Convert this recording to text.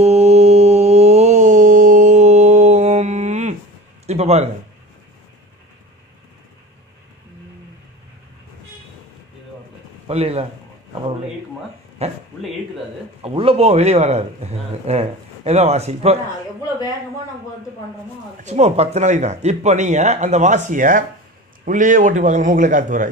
இப்போ பாருங்க, பள்ளியில் அப்புறம் உள்ள இழுக்குமா? உள்ள இழுக்குதா? அது உள்ள போக வெளியே வராது. ஏதோ வாசி. இப்போ எவ்வளோ வேகமாக நம்ம வந்து பண்ணுறோமோ சும்மா ஒரு 10 நாளைக்கு தான். இப்போ நீங்கள் அந்த வாசியை உள்ளேயே ஓட்டி பார்க்கணும், மூக்கில் காற்று வர.